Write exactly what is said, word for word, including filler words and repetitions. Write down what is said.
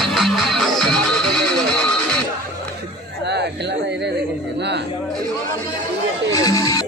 হ্যাঁ, খেলাটা এটাই দেখেছি না।